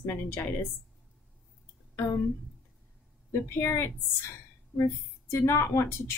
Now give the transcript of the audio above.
Meningitis. The parents did not want to